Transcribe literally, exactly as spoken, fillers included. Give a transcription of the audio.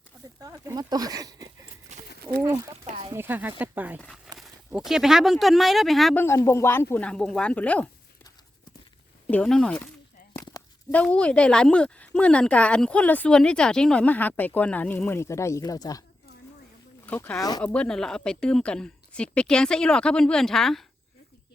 เอาไปต่อกัน มาต่อกัน โอ้ นี่ค่ะหักแต่ปลาย โอเคไปหาเบิ้งต้นไม้แล้วไปหาเบิ้งอันบงหวานพูนนะบงหวานพูนเร็ว เดี๋ยวนั่งหน่อย ได้อุ้ยได้หลายมือมือนั่นกะอันคนละส่วนนี่จ้ะทิ้งหน่อยมาหักไปก่อนหนานี่มือนี่ก็ได้อีกแล้วจ้ะ ขาวๆเอาเบิดนั่นละเอาไปตื้มกันสิไปแกงซะอีหลอกค่ะเพื่อนๆช้า